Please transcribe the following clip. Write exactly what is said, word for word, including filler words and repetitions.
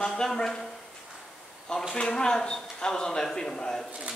Montgomery on the Freedom Rides. I was on that Freedom Ride.